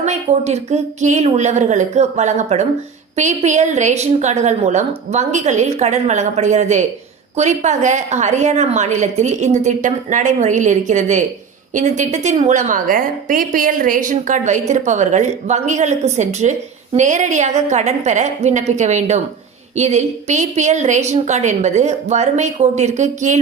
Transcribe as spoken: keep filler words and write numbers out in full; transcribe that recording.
வறுமை கோட்டிற்கு கீழ் உள்ளவர்களுக்கு வழங்கப்படும் பிபிஎல் ரேஷன் கார்டுகள் மூலம் வங்கிகளில் கடன் வழங்கப்படுகிறது. குறிப்பாக ஹரியானா மாநிலத்தில் இந்த திட்டம் நடைமுறையில் இருக்கிறது. இந்த திட்டத்தின் மூலமாக BPL ration card வைத்திருப்பவர்கள் வங்கிகளுக்கு சென்று நேரடியாக கடன் பெற விண்ணப்பிக்க வேண்டும். இதில் BPL ration card என்பது வறுமை கோட்டிற்கு கீழ்.